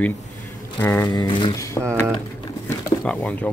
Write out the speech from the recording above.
And that one, John.